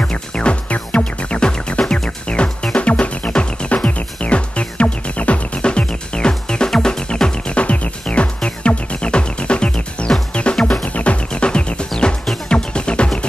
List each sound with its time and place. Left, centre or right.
0.0 s music: left
10.9 s music: left